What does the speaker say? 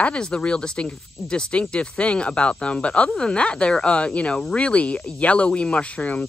That is the real distinctive thing about them. But other than that, they're, you know, really yellowy mushroom.